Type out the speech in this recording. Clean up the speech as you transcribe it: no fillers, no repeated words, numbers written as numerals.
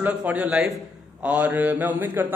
Luck for your life. और मैं उम्मीद करता